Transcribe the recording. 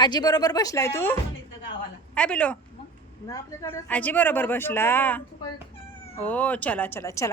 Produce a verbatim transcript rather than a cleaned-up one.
आजी बरोबर बसलाय तू? काय बिलो, आजी बरोबर बसला. हो, चला चला चला.